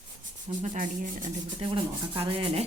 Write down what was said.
നമുക്ക് തടിയേൽ ഇവിടുത്തെ കൂടെ നോക്കാം. കഥകേലെ.